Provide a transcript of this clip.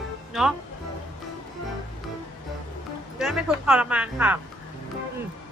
เนาะ จะได้ไม่ทุกข์ทรมานค่ะ